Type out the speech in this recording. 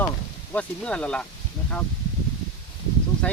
ว่าสิเมื่อและล่ะนะครับ สงสัย